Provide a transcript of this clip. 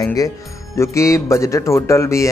जो कि budgeted hotel भी।